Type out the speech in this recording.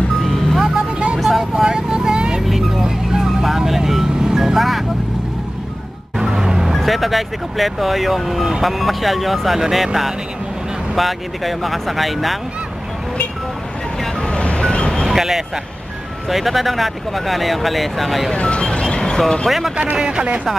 Si Rizal Park, ngayong linggo, Family Day. So tara! So ito guys, di kompleto yung pamamasyal nyo sa Luneta pag hindi kayo makasakay ng kalesa. So itatanong natin kung magkano yung kalesa ngayon. So kuya, magkano na yung kalesa ngayon?